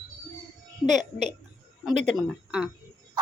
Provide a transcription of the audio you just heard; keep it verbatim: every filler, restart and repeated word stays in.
அப்படியே அப்படியே அப்படி திரும்புங்க. ஆ.